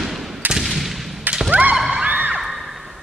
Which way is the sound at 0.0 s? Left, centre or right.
Centre.